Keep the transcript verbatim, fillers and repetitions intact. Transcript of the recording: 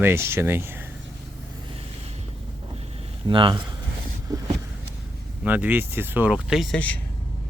Знищений. На, на двісті сорок тисяч.